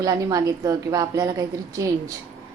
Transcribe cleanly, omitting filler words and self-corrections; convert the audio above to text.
मुलांनी मागितलं किंवा आपल्याला काहीतरी चेंज.